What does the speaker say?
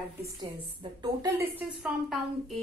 Distance. The total distance from town A